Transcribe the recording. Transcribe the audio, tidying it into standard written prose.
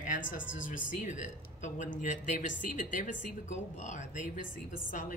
Ancestors receive it. But when they receive it, they receive a gold bar. They receive a solid